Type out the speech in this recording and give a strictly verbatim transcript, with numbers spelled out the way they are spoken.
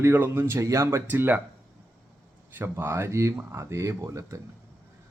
ജോലികളൊന്നും ചെയ്യാൻ പറ്റില്ല. പക്ഷെ ഭാര്യയും അതേപോലെ തന്നെ.